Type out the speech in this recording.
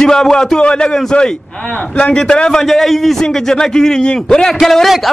Jibaab waatu oo dhagansoy lanki teleefon jay IVC-nka jirna kihirinyin. Wareeg kale wareeg.